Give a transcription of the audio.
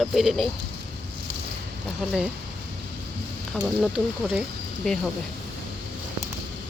পেরে নেই, তাহলে আবার নতুন করে বের হবে।